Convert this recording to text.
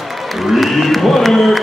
Three-pointer.